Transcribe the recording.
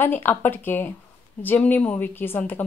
కానీ అప్పటికే జెమినీ మూవీకి సంతకం.